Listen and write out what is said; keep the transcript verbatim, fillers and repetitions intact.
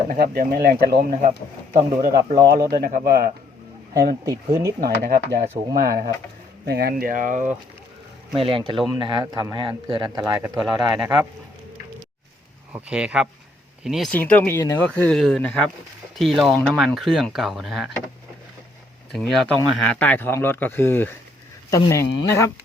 นะครับ เดี๋ยวแม่แรงจะล้มนะครับ ต้องดูระดับล้อรถด้วยนะครับ ว่า ให้มันติดพื้นนิดหน่อยนะครับ อย่าสูงมากนะครับ ไม่งั้นเดี๋ยว แม่แรงจะล้มนะฮะทำให้เกิดอันตรายกับตัวเราได้นะครับ โอเคครับ ทีนี้สิ่งต้องมีอีกหนึ่งก็คือนะครับ ที่รองน้ำมันเครื่องเก่านะฮะ ถึงที่เราต้องมาหาใต้ท้องรถก็คือ ตำแหน่งนะครับ